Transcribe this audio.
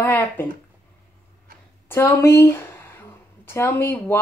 Happened? Tell me.